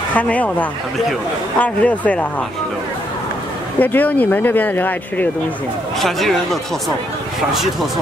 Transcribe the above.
还没有呢。还没有呢。26岁了哈。 26。也只有你们这边的人爱吃这个东西。陕西人的特色，陕西特色。